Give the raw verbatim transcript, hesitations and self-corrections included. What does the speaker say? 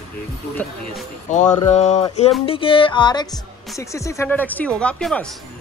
Including G S T. और A M D के R X sixty six hundred X T होगा आपके पास?